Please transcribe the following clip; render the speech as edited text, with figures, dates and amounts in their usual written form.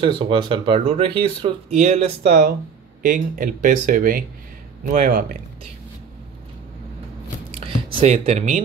Proceso va a salvar los registros y el estado en el PCB nuevamente. Se determina.